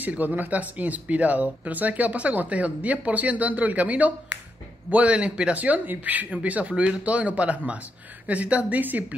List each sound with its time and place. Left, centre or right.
0.0 s speech: right